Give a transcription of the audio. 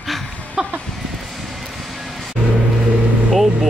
Oh boy.